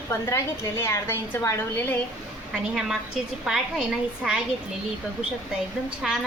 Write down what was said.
15 घेतलेले आहे, अर्धा इंच वाढवलेलं आहे. आणि ह्या मागची जी पाठ आहे ना, ही 6 घेतलेली, बघू शकता, एकदम छान.